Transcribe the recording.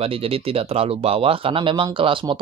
Jadi tidak terlalu bawah karena memang kelas motor.